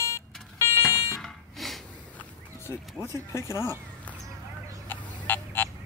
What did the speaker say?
What's it picking up?